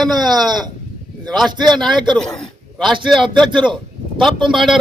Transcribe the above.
ರಾಷ್ಟ್ರೀಯ ನಾಯಕರು, ರಾಷ್ಟ್ರೀಯ ಅಧ್ಯಕ್ಷರು ತಪ್ಪು ಮಾಡ್ಯಾರ.